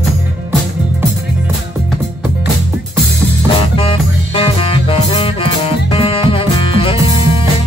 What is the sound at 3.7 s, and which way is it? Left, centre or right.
Music, centre.